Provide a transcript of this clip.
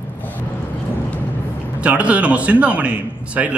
அடுத்தது நம்ம சிந்தாமணி சைடில்.